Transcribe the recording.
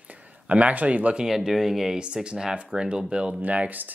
I'm actually looking at doing a 6.5 Grendel build next.